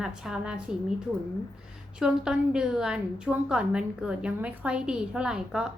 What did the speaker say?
หรับชาวราศีมิถุน ช่วงต้นเดือน ช่วงก่อนวันเกิดยังไม่ค่อยดีเท่าไหร่ก็